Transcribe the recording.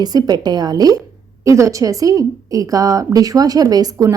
వేసి పెట్టేయాలి. ఇది వచ్చేసి ఇక డిష్ వాషర్ వేసుకున్న.